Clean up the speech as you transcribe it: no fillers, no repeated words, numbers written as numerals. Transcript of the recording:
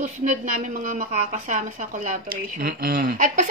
Susunod namin mga makakasama sa collaboration. At